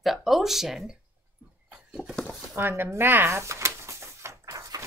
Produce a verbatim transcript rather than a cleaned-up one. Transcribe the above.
The ocean on the map.